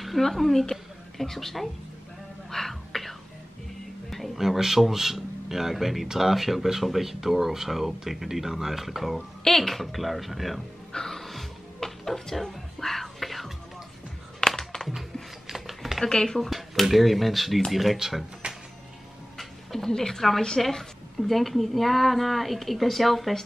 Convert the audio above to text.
Je mag nog niet kijken. Kijk eens opzij. Wauw, glow. Ja, maar soms, ja, ik weet niet, draaf je ook best wel een beetje door of zo op dingen die dan eigenlijk al Ik? Van klaar zijn. Ja. Of zo. Wauw, glow. Oké, volgende. Waardeer je mensen die direct zijn? Ligt eraan wat je zegt. Ik denk het niet. Ja, nou, ik ben zelf best